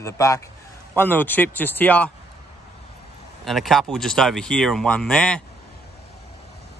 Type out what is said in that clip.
The back, one little chip just here, and a couple just over here and one there.